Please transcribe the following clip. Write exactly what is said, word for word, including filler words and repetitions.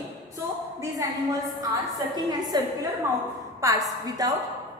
So these animals are sucking and circular mouth parts without.